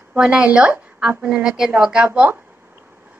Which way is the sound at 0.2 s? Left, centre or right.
Centre.